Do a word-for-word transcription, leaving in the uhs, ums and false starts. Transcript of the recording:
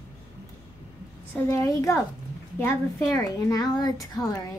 So there you go. You have a fairy, and now let's color it.